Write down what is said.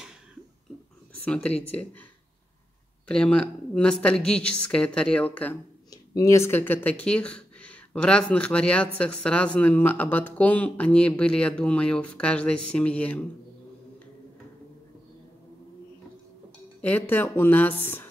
Смотрите, прямо ностальгическая тарелка. Несколько таких в разных вариациях, с разным ободком. Они были, я думаю, в каждой семье. Это у нас